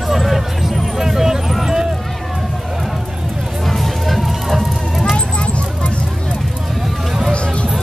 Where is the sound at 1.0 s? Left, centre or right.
Centre.